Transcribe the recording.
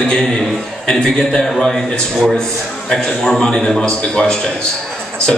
The game, and if you get that right, it's worth actually more money than most of the questions. So.